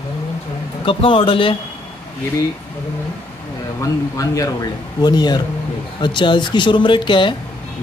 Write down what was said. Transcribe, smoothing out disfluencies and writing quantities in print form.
कब का मॉडल है? ये भी 1 ईयर ओल्ड है। 1 ईयर। अच्छा, इसकी शोरूम रेट क्या है?